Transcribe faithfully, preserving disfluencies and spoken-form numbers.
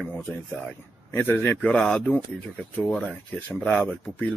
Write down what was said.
Monza Inzaghi. Mentre ad esempio Radu, il giocatore che sembrava il pupillo